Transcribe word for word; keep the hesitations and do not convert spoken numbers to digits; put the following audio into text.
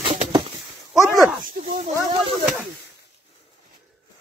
Oy, bile.